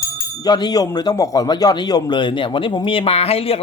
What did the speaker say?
ยอดนิยมเลยต้องบอกก่อนว่ายอดนิยมเลยเนี่ยวันนี้ผมมีมาให้เลือก